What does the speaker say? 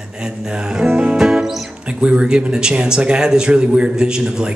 And like we were given a chance. Like I had this really weird vision of like